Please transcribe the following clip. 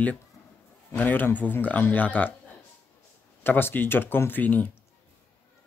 Lépp nga ne yow tamit foofu nga am yaakaar. Tabaski jot comme fii nii.